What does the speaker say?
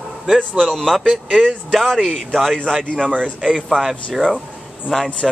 This little muppet is Dottie. Dottie's ID number is A5097.